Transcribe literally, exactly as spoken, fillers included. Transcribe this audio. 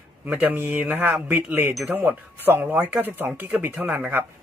มันจะมีนะฮะ bit rate อยู่ทั้งหมด สองร้อยเก้าสิบสอง กิกะบิตเท่านั้นนะครับ